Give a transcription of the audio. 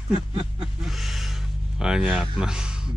Понятно.